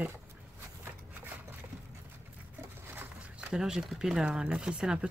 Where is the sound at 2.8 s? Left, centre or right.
Right.